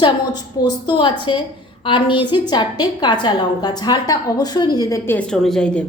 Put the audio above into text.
চামচ পোস্ত আছে, আর নিয়েছি 4টে কাঁচা লঙ্কা। ঝালটা অবশ্যই নিজেদের টেস্ট অনুযায়ী দেবে।